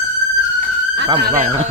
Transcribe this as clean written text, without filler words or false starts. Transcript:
Vamos, vamos.